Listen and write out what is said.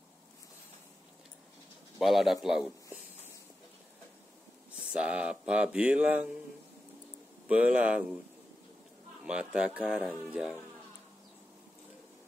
Balada Pelaut. Sapa bilang pelaut mata karanjang.